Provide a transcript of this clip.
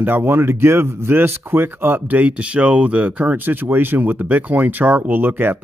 And I wanted to give this quick update to show the current situation with the Bitcoin chart. We'll look at